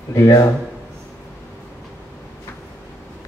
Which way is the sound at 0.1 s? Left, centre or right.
Left.